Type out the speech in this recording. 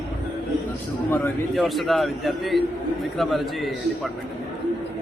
ನಾನು ಶಿವಕುಮಾರ್, ದ್ವಿತೀಯ ವರ್ಷದ ವಿದ್ಯಾರ್ಥಿ, ಮೈಕ್ರೋಬಯಾಲಜಿ ಡಿಪಾರ್ಟ್ಮೆಂಟಲ್ಲಿ.